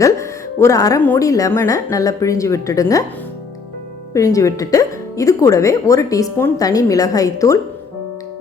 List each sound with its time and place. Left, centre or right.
0.0 s speech: centre
4.1 s speech: centre